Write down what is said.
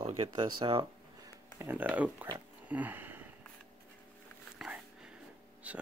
I'll get this out, and oh crap. So.